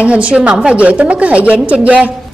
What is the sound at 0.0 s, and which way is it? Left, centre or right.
A woman's voice, right.